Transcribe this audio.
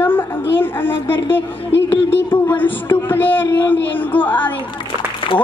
Come again another day. Little Deepu wants to play, rain, rain, go away.